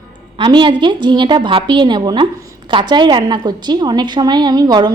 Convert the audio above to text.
আমি আজকে ঝিঙেটা ভাপিয়ে নেব না, কাঁচাই রান্না করছি। অনেক সময় আমি গরম